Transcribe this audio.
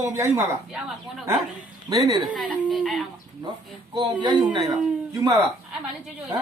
ပြန်ယူမှာလား။ ဟမ် မင်းနေတယ်နော်။ ကိုအောင်ပြန်ယူနိုင်လား။ ယူမှာလား။ အဲ့မှာလေးကြွကြွ။